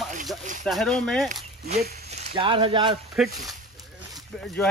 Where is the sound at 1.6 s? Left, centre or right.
Right.